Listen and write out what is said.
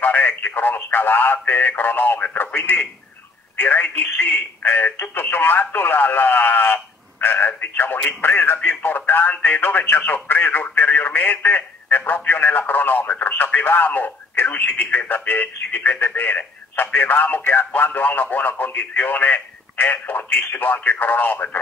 Parecchie, cronoscalate, cronometro, quindi direi di sì. Tutto sommato diciamo, l'impresa più importante dove ci ha sorpreso ulteriormente è proprio nella cronometro. Sapevamo che lui si difende bene, sapevamo che quando ha una buona condizione è fortissimo anche il cronometro.